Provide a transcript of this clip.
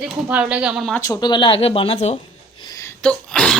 খুব ভালো লাগে, আমার মা ছোটোবেলা আগে বানাতো। তো।